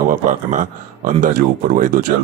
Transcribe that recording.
નવા પાકના અંદાજો ઉપર વાયદો ચાલતો.